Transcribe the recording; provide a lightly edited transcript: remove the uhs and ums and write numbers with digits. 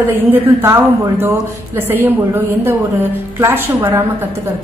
இங்கிருந்து தாவும் பொழுதோ இல்லை செய்யும் பொழுதோ எந்த ஒரு கிளாஷும் வராமல் கற்றுக்கிறதுக்கு.